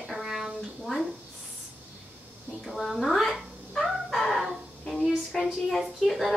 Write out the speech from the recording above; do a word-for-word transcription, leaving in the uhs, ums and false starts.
Around once, make a little knot, ah, and your scrunchie has cute little